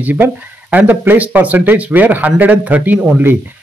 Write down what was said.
And the placed percentage were 113 only.